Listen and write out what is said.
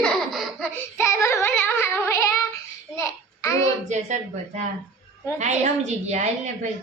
શરબત બનાવવાનું હોય ને. રોજ જે શરબત, હા, એ સમજી ગયા. હાલ ને ભાઈ.